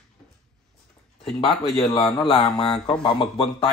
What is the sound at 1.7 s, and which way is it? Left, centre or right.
A man's voice, centre.